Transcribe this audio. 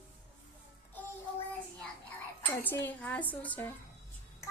પછી આ શું છે?